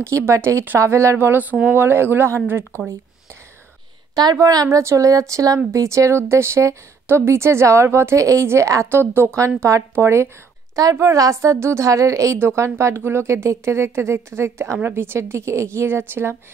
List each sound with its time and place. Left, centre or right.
0.0 s speech: right
4.1 s speech: right
4.6 s speech: right